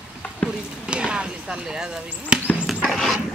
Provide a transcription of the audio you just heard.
पूरी ये मार ले चल यार अभी नहीं।